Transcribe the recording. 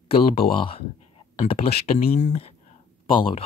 Gilboa, and the Pleshtim followed.